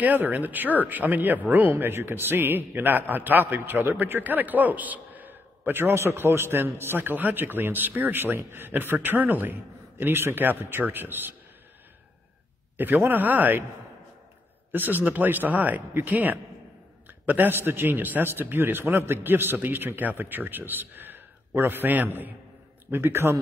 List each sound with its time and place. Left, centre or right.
0.0 s a man's voice: right
12.7 s a man's voice: right
14.7 s a man's voice: right